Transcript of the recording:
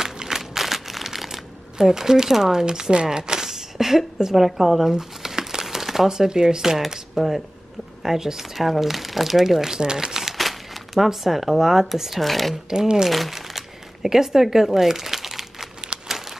The crouton snacks is what I call them. Also beer snacks, but I just have them as regular snacks. Mom sent a lot this time. Dang. I guess they're good, like,